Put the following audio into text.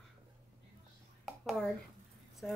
Hard. So.